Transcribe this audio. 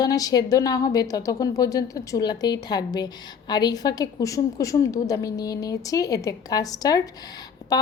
না সেদ্ধ না হবে ততক্ষণ পর্যন্ত চুলাতেই থাকবে। আর এই ফাঁকে কুসুম কুসুম দুধ আমি নিয়ে নিয়েছি, এতে কাস্টার্ড।